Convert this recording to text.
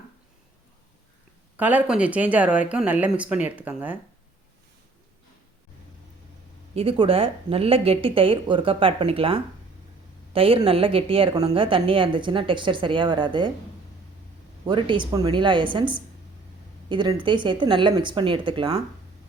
Colour கொஞ்சம் change ஆகிற வரைக்கும் நல்லா மிக்ஸ் பண்ணி எடுத்துக்கோங்க. இது கூட நல்ல கெட்டி தயிர் ஒரு கப் ஆட் பண்ணிக்கலாம். தயிர் நல்லா கெட்டியாக இருக்கணுங்க. தண்ணியாக இருந்துச்சுன்னா டெக்ஸ்சர் சரியாக வராது. 1 teaspoon vanilla essence. இது ரெண்டுத்தையும் சேர்த்து நல்லா மிக்ஸ் பண்ணி எடுத்துக்கலாம்.